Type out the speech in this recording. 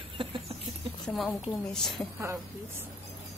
Sama Om Kumis. Habis.